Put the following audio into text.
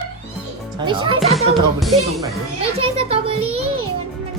ใช่เหรอ ไม่ใช่สตรอเบอรี่ตรงไหน ไม่ใช่สตรอเบอรี่มัน